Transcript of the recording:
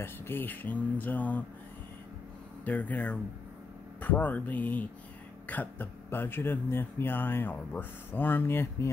Investigations. They're gonna probably cut the budget of the FBI or reform the FBI.